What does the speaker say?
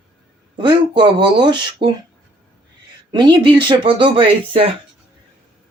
Вилку або ложку. Мені більше подобається.